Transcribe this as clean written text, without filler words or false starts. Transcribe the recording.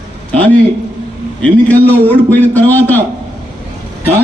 కానీ ఎన్నికల్లో ఓడిపోయిన తర్వాత.